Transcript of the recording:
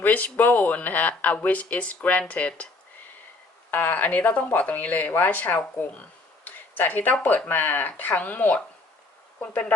Wish bowl นะคะ A wish is granted. อันนี้เราต้องบอกตรงนี้เลยว่าชาวกุมภ์ จากที่เต้าเปิดมาทั้งหมด คุณเป็น